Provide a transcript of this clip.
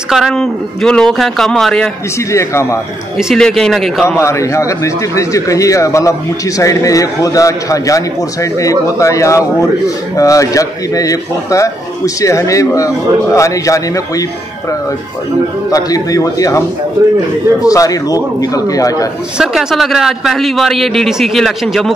इस कारण जो लोग हैं कम आ रहे हैं? इसीलिए कम आ रहे हैं, इसीलिए कहीं ना कहीं कम आ रही है। अगर नज़दीक नज़दीक कहीं मतलब मुट्ठी साइड में एक होता है, जानीपुर साइड में एक होता है, या और जगती में एक होता है, उससे हमें आने जाने में कोई तकलीफ नहीं होती है, हम सारे लोग निकल के आ जाते हैं। सर, कैसा लग रहा है आज पहली बार ये डीडीसी की इलेक्शन जम्मू?